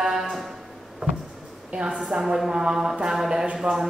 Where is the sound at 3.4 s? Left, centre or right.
Right.